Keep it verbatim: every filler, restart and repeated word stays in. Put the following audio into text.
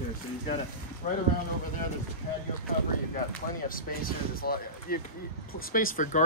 So you've got it right around over there. There's the patio cover. You've got plenty of space here. There's a lot of you, you, space for garbage.